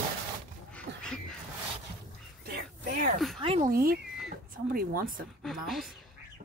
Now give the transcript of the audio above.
There, there, finally! Somebody wants a mouse.